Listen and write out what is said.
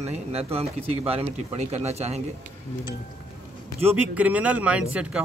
नहीं, न तो हम किसी के बारे में टिप्पणी करना चाहेंगे। जो भी क्रिमिनल माइंडसेट का।